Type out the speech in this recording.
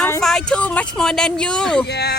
I'm 5'2", much more than you. Yeah.